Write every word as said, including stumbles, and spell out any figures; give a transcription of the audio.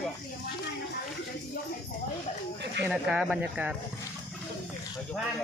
นี่นะคะ บรรยากาศ